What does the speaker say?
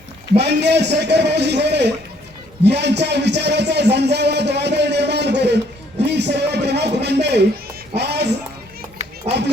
मान्य शेखर भाऊजी गोरे यांच्या विचाराचा झंझावात वादळ निर्माण करून ही सर्व प्रमुख मंडळी आज आपल्या.